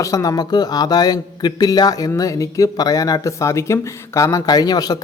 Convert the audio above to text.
വർഷം നമുക്ക് ആദായം കിട്ടില്ല എന്ന് എനിക്ക് പറയാനായിട്ട് സാധിക്കും. കാരണം കഴിഞ്ഞ വർഷത്തെ